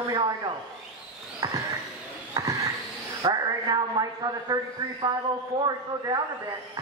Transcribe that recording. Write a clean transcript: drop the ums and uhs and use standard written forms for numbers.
Me how I know. All right, right now Mike's on the 33.504. He slowed down a bit.